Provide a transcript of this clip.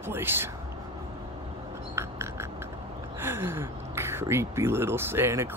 Place. Creepy little Santa